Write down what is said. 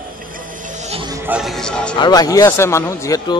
আৰু আহিয়ে আছে মানুহ, যিহেতু।